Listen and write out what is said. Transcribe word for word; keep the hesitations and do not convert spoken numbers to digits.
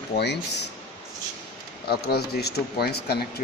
Points across these two points connect.